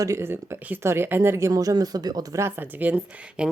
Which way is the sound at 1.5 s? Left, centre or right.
Right.